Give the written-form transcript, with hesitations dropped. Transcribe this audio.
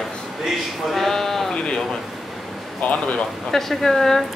Hopefully they open. Oh, on the way back. Teşekkürler.